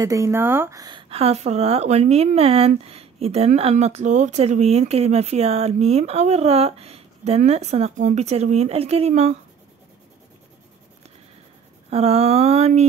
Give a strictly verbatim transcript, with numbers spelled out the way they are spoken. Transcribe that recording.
لدينا حرف الراء والميم معا. إذن المطلوب تلوين كلمة فيها الميم أو الراء. إذن سنقوم بتلوين الكلمة. رامي.